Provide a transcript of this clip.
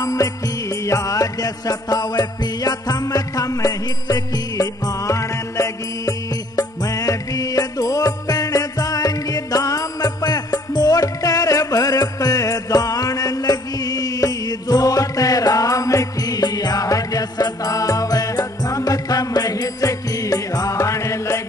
की याद सतावे पिया थम थम हिचकी आन लगी। मैं भी धोकण जाएंगी धाम पे मोटर भर के जान लगी। जोत राम की याद सतावे थम थम हिचकी आन लगी।